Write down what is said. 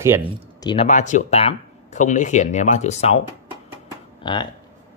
Khiển thì là 3,8 triệu, không lấy khiển thì là 3,6 triệu. Đấy.